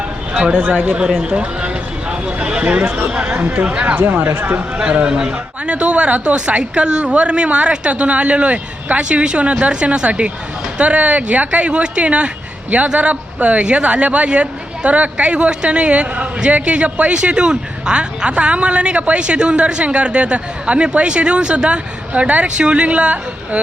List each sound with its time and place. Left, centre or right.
0.3 s speech: centre
0.6 s speech: right
4.8 s speech: right